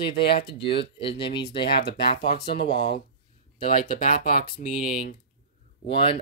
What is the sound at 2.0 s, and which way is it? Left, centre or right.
Speech, left.